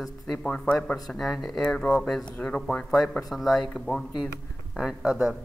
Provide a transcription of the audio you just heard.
is 3.5% and airdrop is 0.5% like bounties and other.